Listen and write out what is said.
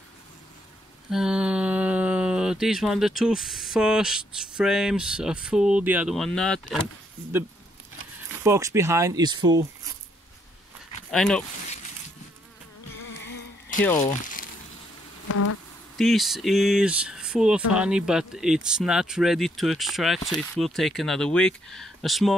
This one, the two first frames are full, the other one not, and the box behind is full. I know. Here. This is full of honey, but it's not ready to extract, so it will take another week. A small